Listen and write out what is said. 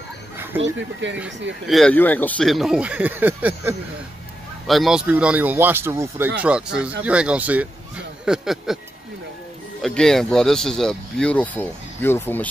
Most people can't even see it. Yeah, you ain't gonna see it no way. Like most people don't even wash the roof of their trucks. Right. You ain't gonna see it. So, you know. Again, bro, this is a beautiful, beautiful machine.